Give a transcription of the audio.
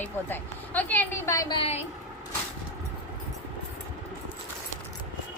అయిపోతాయి. ఓకే అండి, bye bye.